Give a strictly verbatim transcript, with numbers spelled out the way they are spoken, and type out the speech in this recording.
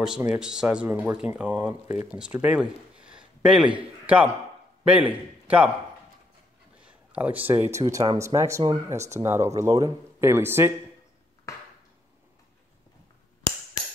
Some of the exercises we've been working on with Mister Bailey. Bailey, come. Bailey, come. I like to say two times maximum as to not overload him. Bailey, sit.